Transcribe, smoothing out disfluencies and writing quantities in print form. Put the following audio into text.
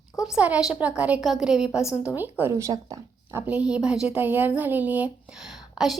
खूप सारे असे प्रकार एका ग्रेव्हीपासून तुम्ही करू शकता. आपली ही भाजी तयार झालेली आहे. अशी.